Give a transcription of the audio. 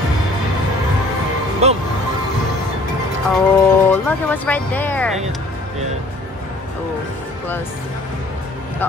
Boom. Oh, look, it was right there. Dang it. Yeah. Oh, close.